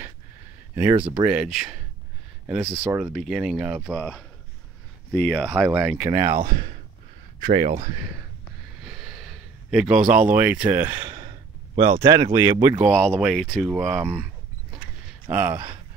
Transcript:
And here's the bridge. And this is sort of the beginning of the Highland Canal Trail. It goes all the way to, well, technically it would go all the way to